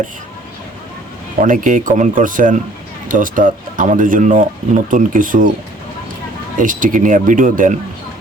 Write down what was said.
অনেকেই কমেন্ট করছেন যে ওস্তাদ আমাদের জন্য নতুন কিছু এসটিকে নিয়ে ভিডিও দেন।